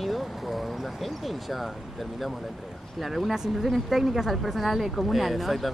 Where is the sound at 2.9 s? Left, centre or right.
Centre.